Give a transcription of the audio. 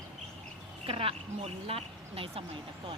กระมลรัตน์ในสมัยแต่ก่อน